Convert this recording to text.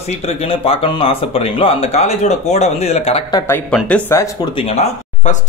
Seat இருக்குன்னு பார்க்கணும்னு ஆசைப்படுறீங்களோ அந்த காலேஜோட கோடை வந்து இதில் கரெக்டாக டைப் பண்ணிட்டு சர்ச் கொடுத்தீங்கன்னா ஃபர்ஸ்ட்.